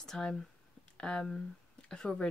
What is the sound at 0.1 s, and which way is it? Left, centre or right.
Speech, centre.